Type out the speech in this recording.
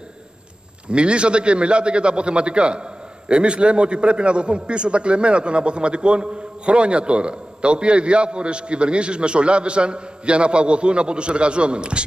Μιλήσατε και μιλάτε για τα αποθεματικά. Εμείς λέμε ότι πρέπει να δοθούν πίσω τα κλεμμένα των αποθεματικών χρόνια τώρα, τα οποία οι διάφορες κυβερνήσεις μεσολάβησαν για να φαγωθούν από τους εργαζόμενους.